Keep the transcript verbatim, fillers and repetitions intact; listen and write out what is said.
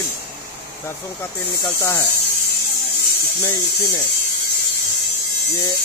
सरसों का तेल निकलता है इसमें, इसी में ये।